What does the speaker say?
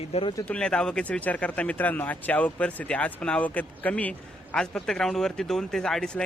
दररोजच्या तुलनेत आवकेचा विचार करता मित्रांनो, आजची आवक परिस्थिती, आज पण आवक कमी. आज फक्त ग्राउंडवरती 2 ते 2.5.